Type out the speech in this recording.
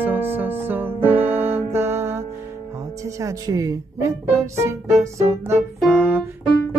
嗦嗦嗦啦啦。好，接下去，哆西啦嗦啦发。